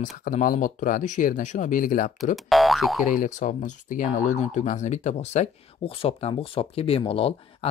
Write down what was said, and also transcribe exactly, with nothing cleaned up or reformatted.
Haqida ma'lumot turadi. Shu yerdan shuni belgilab turib, o'sha kerakli hisobimiz ustiga yana login tugmasini bitta bossak, u hisobdan bu hisobga bemalol.